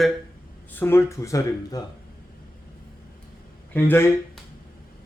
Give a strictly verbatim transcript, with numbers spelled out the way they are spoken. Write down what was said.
스물두 살입니다. 굉장히.